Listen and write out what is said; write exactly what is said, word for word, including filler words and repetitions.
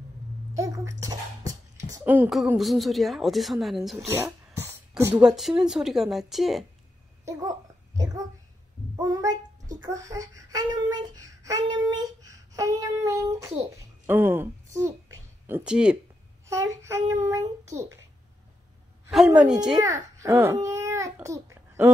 이거. 응, 그건 무슨 소리야? 어디서 나는 소리야? 그 누가 치는 소리가 났지? 이거 이거 엄마 이거 하누만 하누만 하누만 집. 응. 집. 집. 하누만 집. 할머니 집? 할머니야 집. 응.